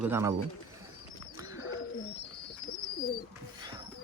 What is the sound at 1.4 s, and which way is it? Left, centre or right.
Bird, centre.